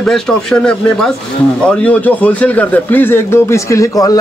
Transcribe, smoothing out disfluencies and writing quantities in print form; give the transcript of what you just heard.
Best option है अपने पास। और ये जो होलसेल करते हैं, प्लीज एक दो पीस के लिए कॉल।